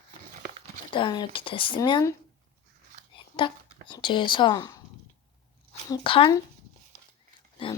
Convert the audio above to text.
그 다음에 이렇게 됐으면 딱 이쪽에서 한 칸, 그 다음.